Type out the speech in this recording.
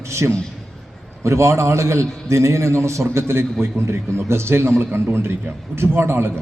ലക്ഷ്യം. ഒരുപാട് ആളുകൾ ദിനേന എന്നോണം സ്വർഗത്തിലേക്ക് പോയിക്കൊണ്ടിരിക്കുന്നു. ഗസയിൽ നമ്മൾ കണ്ടുകൊണ്ടിരിക്കുകയാണ് ഒരുപാട് ആളുകൾ.